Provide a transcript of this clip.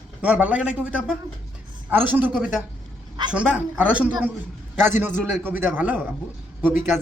তোমার ভালো লাগে না কবিতা আব্বা? আরো সুন্দর কবিতা শুনবা? আরো সুন্দর কবিতা। কাজী নজরুলের কবিতা ভালো আব্বু? কবি কাজী।